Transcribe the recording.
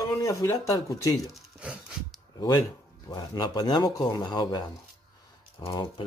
Vamos ni a afilar hasta el cuchillo. Pero bueno, pues nos apañamos como mejor veamos. Vamos.